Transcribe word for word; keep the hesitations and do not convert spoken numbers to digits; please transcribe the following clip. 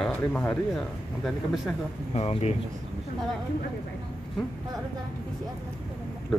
Lima hari ya ngenteni Kemis nih toh. Oh, nggih. Kalau Hmm? Kalau rencana di P C R lagi kapan, Pak? Loh,